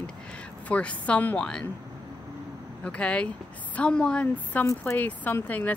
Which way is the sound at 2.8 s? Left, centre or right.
Centre.